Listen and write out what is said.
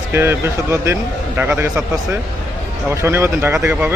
আজকে বৃহস্পতিবার দিন ঢাকা থেকে ছাড়তেছে, আবার শনিবার দিন ঢাকা থেকে পাবে।